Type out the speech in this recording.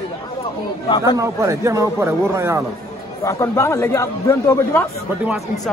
Waaw, kon na ba pare, jeex na ba pare, wóor na Yàlla. Waaw, kon baax na léegi, bientôt ba dimanche. Ba dimanche incha.